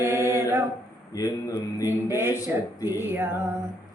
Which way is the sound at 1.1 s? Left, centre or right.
Left.